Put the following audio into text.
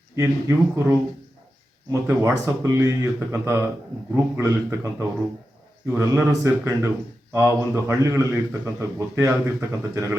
ಏನು ಯುವಕರು ಮತ್ತು ವಾಟ್ಸಪ್ಪಲ್ಲಿ ಇರ್ತಕ್ಕಂಥ ಗ್ರೂಪ್ಗಳಲ್ಲಿ ಇರ್ತಕ್ಕಂಥವ್ರು, ಇವರೆಲ್ಲರೂ ಸೇರ್ಕೊಂಡು ಆ ಒಂದು ಹಳ್ಳಿಗಳಲ್ಲಿ ಇರ್ತಕ್ಕಂಥ ಗೊತ್ತೇ ಆಗದಿರ್ತಕ್ಕಂಥ ಜನಗಳಿಗೆ.